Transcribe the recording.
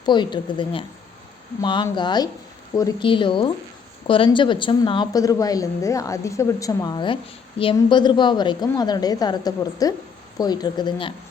போயிட்டுருக்குதுங்க. மாங்காய் ஒரு கிலோ குறைஞ்சபட்சம் 40 ரூபாயிலேருந்து அதிகபட்சமாக 80 ரூபாய் வரைக்கும் அதனுடைய தரத்தை பொறுத்து போயிட்டுருக்குதுங்க.